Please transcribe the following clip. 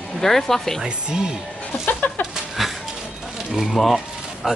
Very fluffy. I see. うまっ。